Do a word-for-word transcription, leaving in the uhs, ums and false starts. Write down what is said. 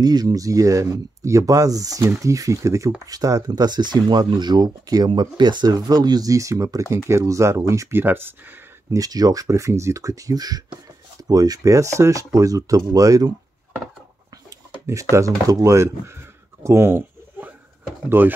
E a, e a base científica daquilo que está a tentar ser simulado no jogo, que é uma peça valiosíssima para quem quer usar ou inspirar-se nestes jogos para fins educativos. Depois peças, depois o tabuleiro, neste caso um tabuleiro com dois.